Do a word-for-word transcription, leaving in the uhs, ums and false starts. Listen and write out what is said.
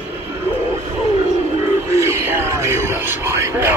Your soul will be mine.